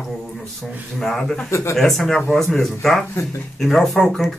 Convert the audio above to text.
no som de nada. Essa é a minha voz mesmo, tá? E não é o Falcão que